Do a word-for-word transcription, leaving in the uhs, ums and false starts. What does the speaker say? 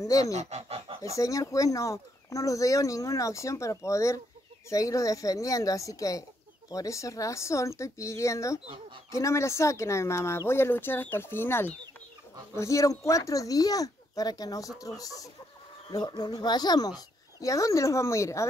Pandemia. El señor juez no, no los dio ninguna opción para poder seguirlos defendiendo, así que por esa razón estoy pidiendo que no me la saquen a mi mamá. Voy a luchar hasta el final. Nos dieron cuatro días para que nosotros los, los, los vayamos. ¿Y a dónde los vamos a ir? A ver.